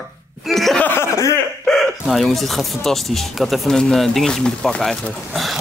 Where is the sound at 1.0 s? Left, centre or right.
Left.